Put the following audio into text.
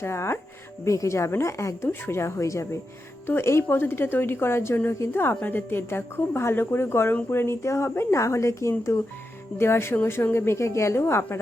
আর বেঁকে যাবে না, একদম সোজা হয়ে যাবে। তো এই পদ্ধতিটা তৈরি করার জন্য কিন্তু আপনাদের তেলটা খুব ভালো করে গরম করে নিতে হবে, না হলে কিন্তু দেওয়ার সঙ্গে সঙ্গে বেঁকে গেলেও আপনারা